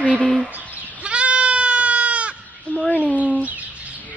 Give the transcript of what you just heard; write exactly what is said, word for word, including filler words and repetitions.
Sweetie. Good morning.